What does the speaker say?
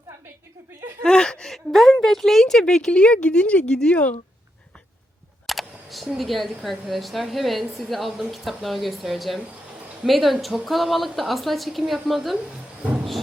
Sen bekle köpeği. Ben bekleyince bekliyor, gidince gidiyor. Şimdi geldik arkadaşlar. Hemen size aldığım kitapları göstereceğim. Meydan çok kalabalıktı. Asla çekim yapmadım.